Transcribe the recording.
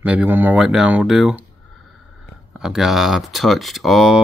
Maybe one more wipe down will do. I've touched all